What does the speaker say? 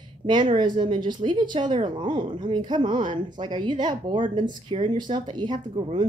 mannerism and just leave each other alone. I mean, come on. It's like, are you that bored and insecure in yourself that you have to go ruin